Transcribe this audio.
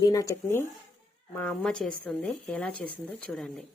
పుదీనా చట్నీ మా అమ్మ చేస్తుంది. ఎలా చేస్తుందో చూడండి.